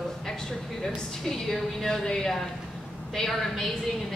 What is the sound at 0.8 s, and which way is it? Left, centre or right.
A woman's voice, centre.